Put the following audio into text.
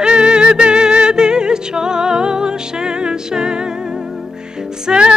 Ebedi çalışışım. Sen.